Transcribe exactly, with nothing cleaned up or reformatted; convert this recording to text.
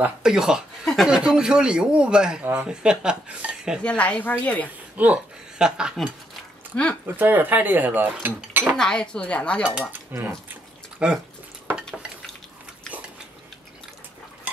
哎呦呵，这中秋礼物呗。啊，我先来一块月饼。嗯，嗯，这汁也太厉害了。嗯，给你拿也吃点，拿饺子。嗯嗯。